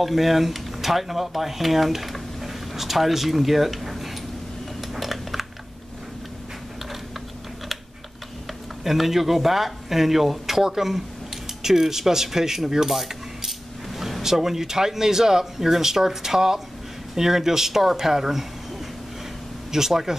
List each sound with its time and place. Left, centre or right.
0.0 s speech: centre
4.9 s a sound: centre
8.8 s speech: centre
14.4 s speech: centre
19.9 s speech: centre